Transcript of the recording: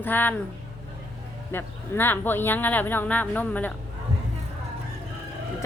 ทาน แบบน้ำพวกอิหยังมาแล้วพี่น้องน้ำนมมาแล้ว.